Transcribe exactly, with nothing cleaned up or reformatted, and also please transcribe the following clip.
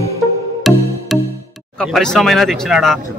ఒక్క పరిశ్రమ అయినా తెచ్చినాడా?